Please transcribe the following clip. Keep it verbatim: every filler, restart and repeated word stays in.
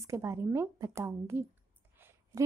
के बारे में बताऊंगी।